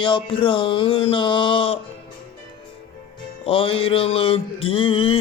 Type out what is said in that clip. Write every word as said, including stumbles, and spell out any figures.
Yaprağına ayrılık.